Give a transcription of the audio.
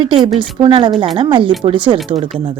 1 table spoon അളവിലാണ് മല്ലിപ്പൊടി ചേർത്ത് കൊടുക്കുന്നത്.